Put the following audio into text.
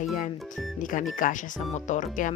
Ayan, hindi kami kasya sa motor. Kaya